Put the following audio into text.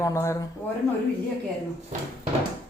കൊണ്ടുവന്നായിരുന്നു. ഒരെണ്ണം ഒരു വലിയൊക്കെ ആയിരുന്നു.